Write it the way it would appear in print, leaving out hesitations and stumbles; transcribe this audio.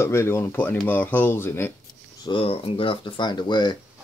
Don't really want to put any more holes in it, so I'm going to have to find a way.